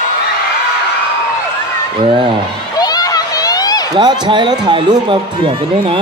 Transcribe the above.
Yeah. แล้วใช้แล้วถ่ายรูปมาเผื่อกันด้วยนะ